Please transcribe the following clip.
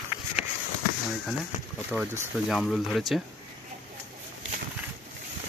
এখানে কত অজস্র জামরুল ধরেছে।